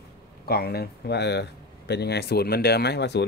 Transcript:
กล่องหนึ่งว่าเป็นยังไงศูนย์เหมือนเดิมไหมว่าศูนย์